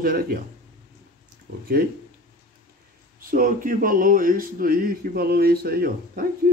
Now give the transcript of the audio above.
Zero aqui, ó. Ok? Só que valor é isso daí? Que valor é isso aí, ó? Tá aqui.